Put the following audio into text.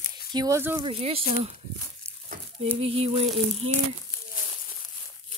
He was over here, so maybe he went in here.